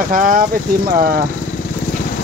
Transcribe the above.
ครับไอติม